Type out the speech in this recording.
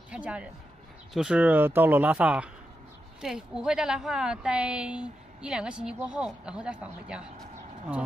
看家人。就是到了拉萨。对，我会在拉萨待一两个星期过后，然后再返回家。